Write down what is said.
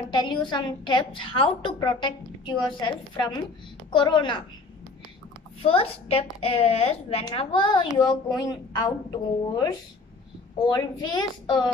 Tell you some tips how to protect yourself from corona. First step is, whenever you are going outdoors, always